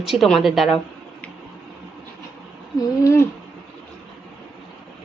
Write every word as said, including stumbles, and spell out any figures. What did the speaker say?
তোমাদের, দাঁড়াও। হুম।